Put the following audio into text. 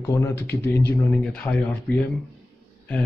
Corner to keep the engine running at high RPM.